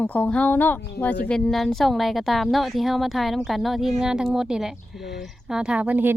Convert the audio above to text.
ของเฮาเนาะว่าสิเป็นนั้นช่องใดก็ตามเนาะที่เฮามาถ่ายนํกันเนาะทีมงานทั้งหมดนี่แหละ โดย ถ้าเพิ่นเห็น